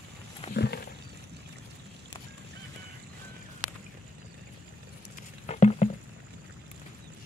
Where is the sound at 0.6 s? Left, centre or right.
Left.